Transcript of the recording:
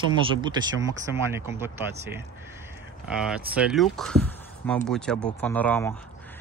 Що може бути ще в максимальній комплектації? Це люк, мабуть, або панорама.